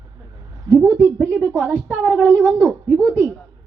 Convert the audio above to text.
ವಿಭೂತಿ ಬೆಳಿಬೇಕು, ಅದು ಅಷ್ಟಾವರಗಳಲ್ಲಿ ಒಂದು ವಿಭೂತಿ.